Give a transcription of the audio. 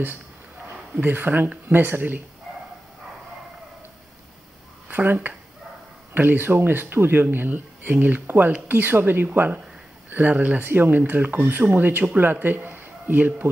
De Frank Messerli. Frank realizó un estudio en el cual quiso averiguar la relación entre el consumo de chocolate y el